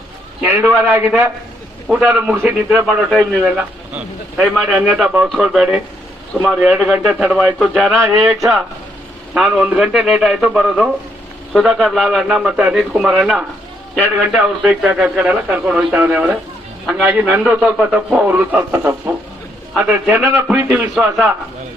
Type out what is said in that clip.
2 ವಾರ ಆಗಿದೆ. ಊಟನ ಮುಗಿಸಿ ನಿದ್ರೆ ಮಾಡೋ ಟೈಮ್ ನೀವೆಲ್ಲ. ದಯಮಾಡಿ ಅನ್ಯತಾ ಭಾವಿಸ್ಕೊಳ್ಬೇಡಿ. ಸುಮಾರು 2 ಗಂಟೆ ತಡವಾಯಿತು. ಜನ ಏಕ ನಾನು 1 ಗಂಟೆ ಲೇಟ್ ಆಯಿತು ಬರೋದು. ಸುಧಾಕರ್ ಲಾಲ್ ಅಣ್ಣ ಮತ್ತೆ ಅನಿಲ್ ಕುಮಾರ್ ಅಣ್ಣ 2 ಗಂಟೆ ಅವ್ರು ಬೇಕು ಬೇಕಾದ ಕಡೆ ಎಲ್ಲ ಕರ್ಕೊಂಡು ಹೋಗ್ತಾವ್ರೆ ಅವರೇ. ಹಂಗಾಗಿ ನಂದು ಸ್ವಲ್ಪ ತಪ್ಪು, ಅವ್ರದ್ದು ಸ್ವಲ್ಪ ತಪ್ಪು. ಆದ್ರೆ ಜನರ ಪ್ರೀತಿ ವಿಶ್ವಾಸ.